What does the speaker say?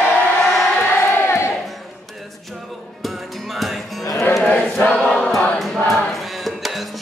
When there's trouble on your mind. When there's trouble on your mind. When there's